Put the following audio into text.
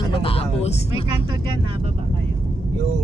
Matapos. May kanto dyan na, baba kayo. Yung